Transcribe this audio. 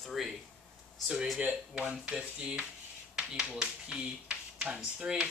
3. So we get 150 equals P times 3.